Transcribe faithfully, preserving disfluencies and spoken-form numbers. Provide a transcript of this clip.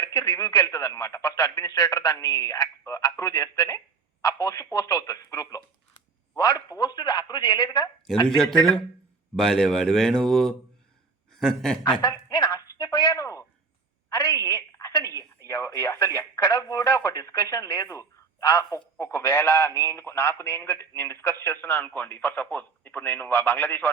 కి రివ్యూకి వెళ్తుంది అనమాట. ఫస్ట్ అడ్మినిస్ట్రేటర్ దాన్ని అప్రూవ్ చేస్తేనే ఆ పోస్ట్ పోస్ట్ అవుతుంది గ్రూప్ లో. వాడు పోస్ట్ అప్రూవ్ చేయలేదుగా. ఎందుకు చేస్తారు? బాలేవాడివే నువ్వు. అసలు నేను ఆశ్చర్యపోయాను. అరే ఏ అసలు ఎ- ఎ- అసలు ఎక్కడ కూడా ఒక డిస్కషన్ లేదు. ఆ ఒ- ఒకవేళ నేను నాకు నేనుగా నేను డిస్కస్ చేస్తున్నాను అనుకోండి, ఫర్ సపోజ్ ఇప్పుడు నేను బంగ్లాదేశ్.